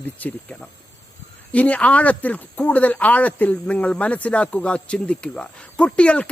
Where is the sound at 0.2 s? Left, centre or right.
Left.